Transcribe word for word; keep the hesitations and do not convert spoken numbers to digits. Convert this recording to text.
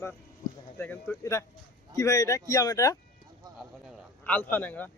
দেখেন তো এটা কি ভাই, এটা কি আম? এটা আলফা ন্যাংরা।